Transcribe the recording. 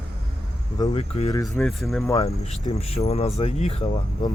Великої різниці немає між тим, що вона заїхала до